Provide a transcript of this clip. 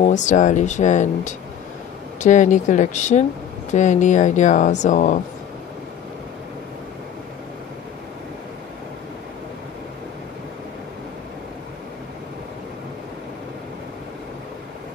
Stylish and trendy collection, trendy ideas of.